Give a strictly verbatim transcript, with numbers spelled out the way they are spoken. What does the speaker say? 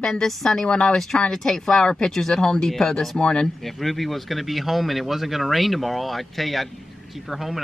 Been this sunny when I was trying to take flower pictures at Home Depot this Yeah, well, morning. If Ruby was gonna be home and it wasn't gonna rain tomorrow, I'd tell you I'd keep her home and